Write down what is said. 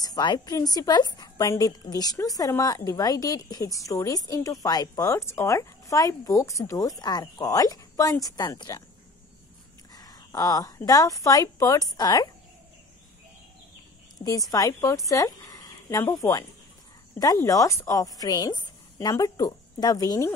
Five principles, Pandit Vishnu Sharma divided his stories into five parts or five books. Those are called Panchtantra. The five parts are, these five parts are: number 1, the loss of friends. Number 2, the winning